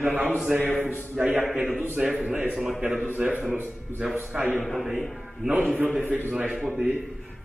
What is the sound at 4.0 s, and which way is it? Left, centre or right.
Mantra, right.